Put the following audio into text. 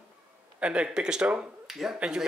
And they pick a stone. Yeah. And you